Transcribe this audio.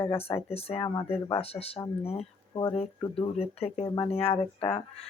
টাকা চাইতেছে আমাদের বাসার সামনে। পরে একটু দূরের থেকে মানে আরেকটা।